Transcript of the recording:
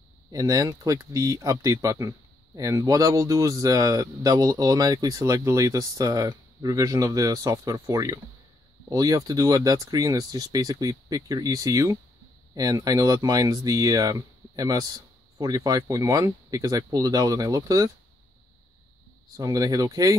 And then click the update button. And what that will do is that will automatically select the latest revision of the software for you. All you have to do at that screen is just basically pick your ECU. And I know that mine's the MS45.1 because I pulled it out and I looked at it. So I'm gonna hit OK.